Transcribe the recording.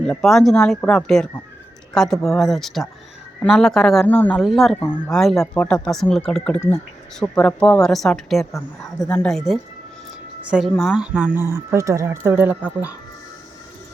இல்லை, 5 நாளைக்கு கூட அப்படியே இருக்கும். காற்று போகாத வச்சுட்டா நல்லா கரகரன்னு நல்லாயிருக்கும். வாயில் போட்டால் பசங்களுக்கு கடுக்கடுக்குன்னு சூப்பராக போக வர சாப்பிட்டுக்கிட்டே இருப்பாங்க. அதுதான்டா இது. சரிம்மா, நான் போயிட்டு வரேன். அடுத்த வீடியோவில் பார்க்கலாம்.